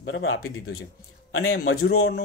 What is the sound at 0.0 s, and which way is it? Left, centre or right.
A man's voice, left.